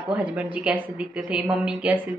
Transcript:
आपको हस्बैंड जी कैसे दिखते थे, मम्मी कैसे।